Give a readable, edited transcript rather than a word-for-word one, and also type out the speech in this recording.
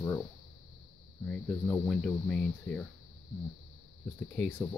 Through. All right, there's no windowed mains here. Just a case of